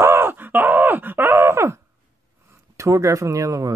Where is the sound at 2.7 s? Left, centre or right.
Right.